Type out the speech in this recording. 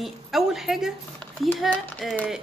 أول حاجة فيها.